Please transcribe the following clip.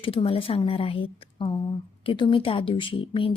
तुम्हाला सांगणार आहेत की तुम्ही त्या दिवशी मेहंदी.